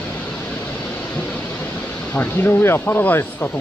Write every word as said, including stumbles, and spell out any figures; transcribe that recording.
滝の上はパラダイスかと。